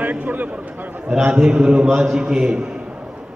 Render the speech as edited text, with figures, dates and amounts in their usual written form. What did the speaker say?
राधे गुरु माँ जी के।